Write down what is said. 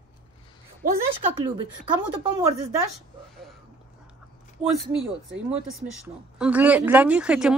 Он знаешь, как любит? Кому-то по морде дашь, он смеется, ему это смешно. Для них эти.